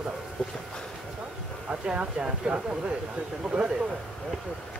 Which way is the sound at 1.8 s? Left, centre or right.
Right.